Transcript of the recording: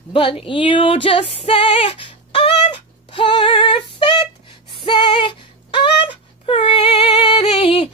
But you just say I'm perfect, say I'm pretty.